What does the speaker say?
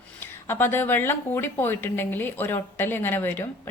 അപ്പോൾ അത് വെള്ളം കൂടി പോയിട്ടുണ്ടെങ്കിൽ ഒരു ഒട്ടൽ ഇങ്ങനെ വരും.